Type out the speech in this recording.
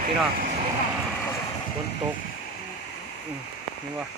พี่น้อง ฝนตก นี่วะ